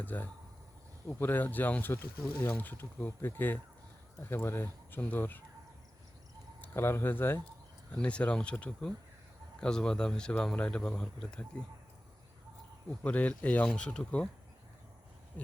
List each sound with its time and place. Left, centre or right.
0.0 s speech: left
6.6 s speech: left
7.9 s speech: centre
13.0 s speech: centre